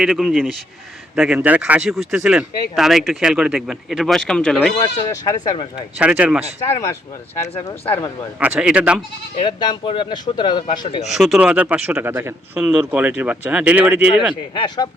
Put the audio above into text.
এরকম জিনিস দেখেন, যারা খাসি খুঁজতেছিলেন তারা একটু খেয়াল করে দেখবেন। এটার বয়স কেমন চলে ভাই? বয়স 4.5 মাস ভাই। 4.5 মাস। 4 মাস বয়স, 4.5 মাস, 4 মাস বয়স। আচ্ছা, এটার দাম? এটার দাম পড়বে আপনার 17,500 টাকা। 17,500 টাকা। দেখেন সুন্দর কোয়ালিটির বাচ্চা। হ্যাঁ, ডেলিভারি দিয়ে দিবেন? হ্যাঁ, সব।